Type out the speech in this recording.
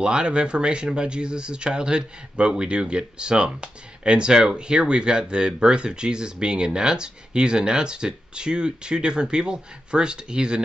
Lot of information about Jesus' childhood, but we do get some. And so here we've got the birth of Jesus being announced. He's announced to two different people. First, he's